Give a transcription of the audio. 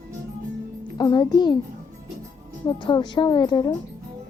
Aladdin. Bu tavşan verelim.